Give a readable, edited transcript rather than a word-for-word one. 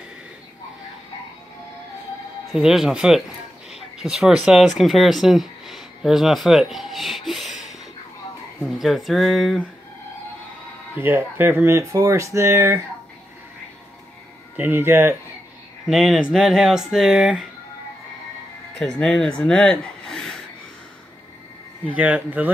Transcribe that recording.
See, there's my foot. Just for a size comparison, there's my foot. And you go through, you got Peppermint Forest there. Then you got Nana's Nut House there, because Nana's a nut. You got the